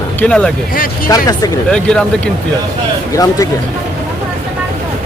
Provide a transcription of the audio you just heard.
কেনা লাগে। কার কাছ থেকে? এই গ্রাম থেকে কিনতে হয়। গ্রাম থেকে।